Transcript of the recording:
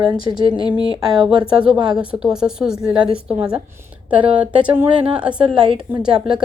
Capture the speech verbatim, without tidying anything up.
डोळ्यांचे जे नेहमी वरचा जो भाग असतो तो असा सुजलेला दिसतो माझा. तर त्याच्यामुळे ना असं लाईट म्हणजे आपलं.